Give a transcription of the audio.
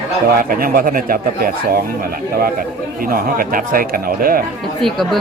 แต่ว่าก็ยังบ่ทันได้จับแต่82นั่นล่ะแต่ว่าก็พี่น้องเฮาก็จับใส่กันเอาเด้อ FC ก็เบิ่ง